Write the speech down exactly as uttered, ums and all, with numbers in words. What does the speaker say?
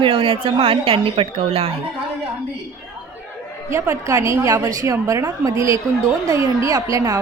मिळवण्याचा मान त्यांनी पटकावला आहे. या पथकाने यावर्षी अंबरनाथमधील एकूण दोन दहीहंडी आपल्या नावावर.